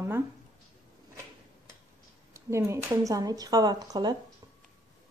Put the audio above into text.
Demak, ipimizni ikki qavat qilib.